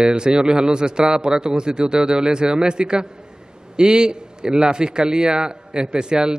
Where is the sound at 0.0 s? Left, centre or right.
Right.